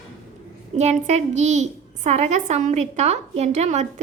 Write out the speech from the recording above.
Answer இ சரக சம்ரிதா என்ற மருத்துவ.